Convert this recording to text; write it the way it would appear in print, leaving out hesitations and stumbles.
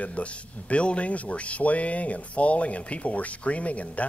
The buildings were swaying and falling, and people were screaming and dying.